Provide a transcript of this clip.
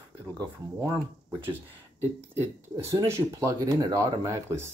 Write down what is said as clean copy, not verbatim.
It'll go from warm, which is, it as soon as you plug it in, it automatically